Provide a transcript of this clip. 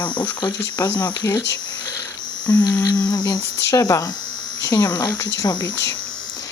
Uszkodzić paznokieć, więc trzeba się nią nauczyć robić.